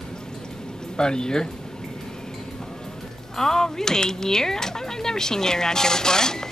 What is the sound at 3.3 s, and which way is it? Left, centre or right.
Speech, centre.